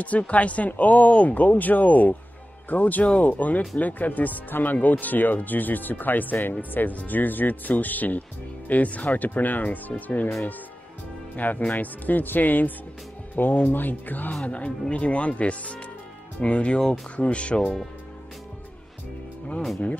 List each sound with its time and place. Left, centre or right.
0.0 s speech: left
11.3 s speech: left
14.3 s speech: left